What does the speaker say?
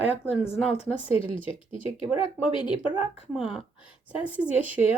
Ayaklarınızın altına serilecek. Diyecek ki bırakma beni, bırakma. Sensiz yaşayamam.